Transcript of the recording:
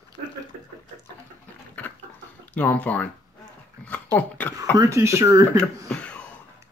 No, I'm fine. Oh, God. Pretty sure.